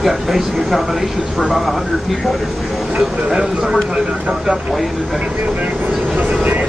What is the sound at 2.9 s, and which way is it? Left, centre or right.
Speech, centre.